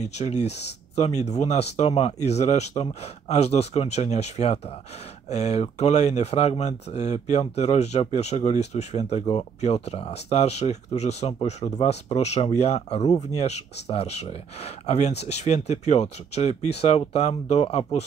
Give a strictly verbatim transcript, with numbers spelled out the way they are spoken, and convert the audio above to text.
Czyli z tymi dwunastoma i z resztą aż do skończenia świata. Kolejny fragment, piąty rozdział pierwszego listu świętego Piotra. Starszych, którzy są pośród was, proszę ja również starszy. A więc święty Piotr, czy pisał tam do apostołów?